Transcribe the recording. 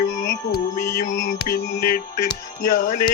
ഭൂമിയും പിന്നിട്ട് ഞാനേ.